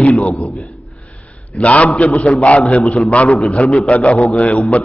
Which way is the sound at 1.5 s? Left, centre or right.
Left.